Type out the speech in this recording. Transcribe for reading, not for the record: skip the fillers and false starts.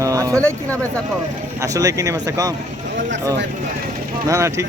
আসলে কিনা বেচা কম। আসলে কিনে বেচা কম। ও না না, ঠিক।